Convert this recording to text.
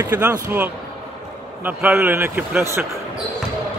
Neki dan smo napravili neki presek.